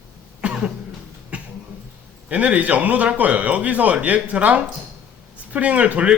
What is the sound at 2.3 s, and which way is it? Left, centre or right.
Speech, centre.